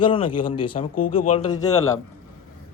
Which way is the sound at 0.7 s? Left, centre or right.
Left.